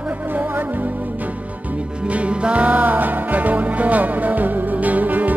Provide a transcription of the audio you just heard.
Mitthli za ka dawn cawk lo.